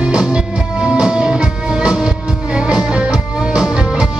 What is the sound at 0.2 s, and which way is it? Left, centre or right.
Music, centre.